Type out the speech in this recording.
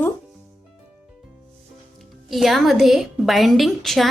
यामध्ये बाइंडिंग छान.